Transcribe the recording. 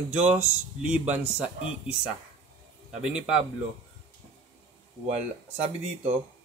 Diyos liban sa iisa. Sabi ni Pablo, sabi dito,